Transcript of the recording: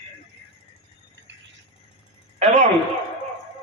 এবং।